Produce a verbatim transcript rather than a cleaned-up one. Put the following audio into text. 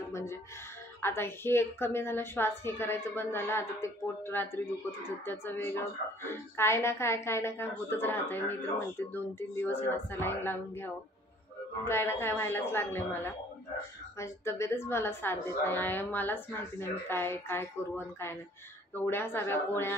म्हणजे आता हे कमी झालं, श्वास हे करायचं बंद झालं, आता ते पोट रात्री दुखत होतं त्याचं वेगळं. काय ना काय काय ना काय होतच राहत आहे. मी तर म्हणते दोन तीन दिवस ना सलाईन लावून घ्यावं, काय ना काय व्हायलाच लागलं आहे मला. माझी तब्येतच मला साथ देत नाही आहे. मलाच माहिती नाही मी काय काय करू आणि काय नाही. एवढ्या सगळ्या गोळ्या.